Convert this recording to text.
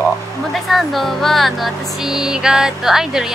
表参道は私がアイドル。